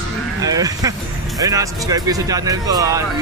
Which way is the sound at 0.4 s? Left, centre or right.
Centre.